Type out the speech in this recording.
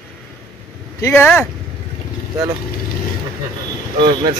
ठीक है, चलो। ओ, मेरे।